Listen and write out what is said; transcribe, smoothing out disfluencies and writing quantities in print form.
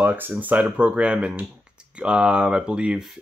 Insider Program and I believe